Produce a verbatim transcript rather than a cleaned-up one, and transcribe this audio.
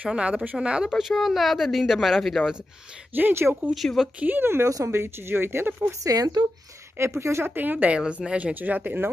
Apaixonada, apaixonada, apaixonada, linda, maravilhosa. Gente, eu cultivo aqui no meu sombrite de oitenta por cento, é porque eu já tenho delas, né, gente? Eu já tenho, não.